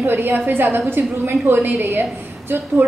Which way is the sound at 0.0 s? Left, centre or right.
Right.